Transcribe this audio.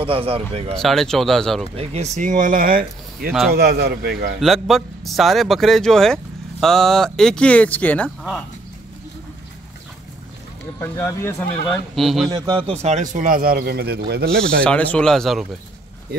14,000 रुपये का है। 14,500 रुपये। एक ये सींग वाला है, ये 14,000 रुपये का है। लगभग सारे बकरे जो है एक ही एज के है ना? हाँ, ये पंजाबी है समीर भाई, कोई लेता है तो 16,500 रुपये में दे दूंगा। इधर ले बेटा। 16,500 रुपये। ये।